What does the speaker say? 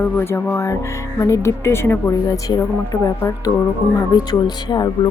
বোঝাবো, আর মানে ডিপ্রেশনে পড়ে গেছি এরকম একটা ব্যাপার। তো ওরকমভাবেই চলছে। আর।